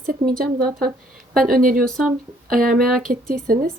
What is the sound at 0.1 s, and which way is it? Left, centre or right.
Speech, right.